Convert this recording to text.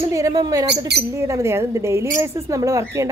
തീരുമ്പം അതിനകത്തോട്ട് ഫില്ല് ചെയ്താൽ മതി. അത് ഡെയിലി ബേസിസ് നമ്മൾ വർക്ക് ചെയ്യേണ്ട.